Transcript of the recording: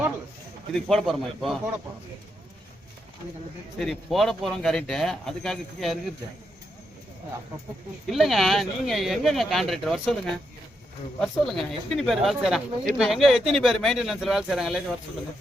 இதுக்கு போட போறோமா இப்போ? சரி, போட போறோம், கரெக்டு. அதுக்காக இப்படியா இருக்குது? இல்லைங்க, நீங்க எங்கங்க கான்ட்ராக்டர்? வர சொல்லுங்க, வர சொல்லுங்க. எத்தனை பேர் வேலை செய்றாங்க இப்போ? எங்க எத்தனை பேர் மெயின்டெனன்ஸ்ல வேலை செய்றாங்க? எல்லாத்தையும் வர சொல்லுங்க.